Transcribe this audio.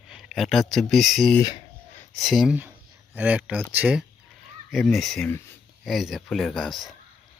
একটা হচ্ছে বিসি সিম আর একটা হচ্ছে এমনি সিম। এই যে ফুলের গাছ।